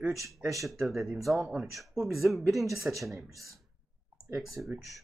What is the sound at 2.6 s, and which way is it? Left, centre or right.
Speech, right.